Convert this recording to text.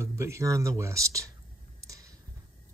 But here in the West.